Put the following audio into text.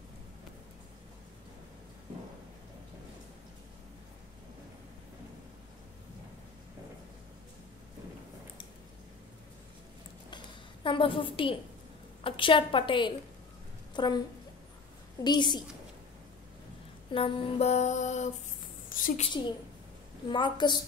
Number 15, Akshar Patel from DC. Number 16, Marcus.